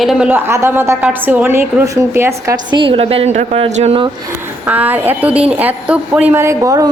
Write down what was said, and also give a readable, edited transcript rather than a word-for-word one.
এলোমেলো আদা মাদা কাটছি, অনেক রসুন পেঁয়াজ কাটছি, এগুলো ব্লেন্ডার করার জন্য। আর এতদিন এত পরিমাণে গরম।